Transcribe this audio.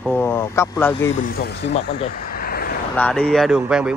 Hồ Cốc La Ghi, Bình Thuận, Xuyên Mộc anh chị. Là đi đường ven biển.